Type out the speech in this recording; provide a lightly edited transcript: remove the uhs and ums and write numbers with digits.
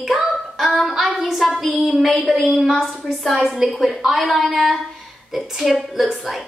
I've used up the Maybelline Master Precise Liquid Eyeliner. The tip looks like